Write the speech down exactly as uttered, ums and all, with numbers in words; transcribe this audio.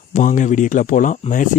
வாங்க வீடியோக்குள்ள போகலாம். மேசி.